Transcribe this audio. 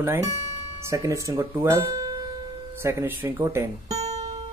9, second स्ट्रिङको 12, second स्ट्रिङको 10।